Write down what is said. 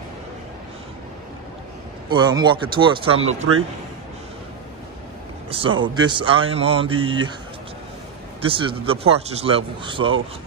Well, I'm walking towards Terminal 3. So this, I am on the, this is the departures level. So.